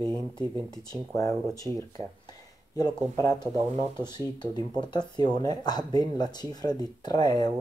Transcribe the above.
20-25 euro circa. Io l'ho comprato da un noto sito di importazione a ben la cifra di 3,99 euro.